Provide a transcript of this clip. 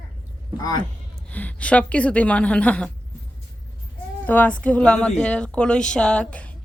সব কিছুতেই মানা না। তো আজকে হলো আমাদের কলই শাক।